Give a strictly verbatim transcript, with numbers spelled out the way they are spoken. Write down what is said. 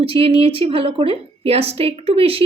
কুচিয়ে নিয়েছি ভালো করে। পেঁয়াজটা একটু বেশি।